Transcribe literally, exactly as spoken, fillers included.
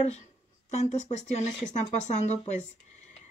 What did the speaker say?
Tantas cuestiones que están pasando, pues.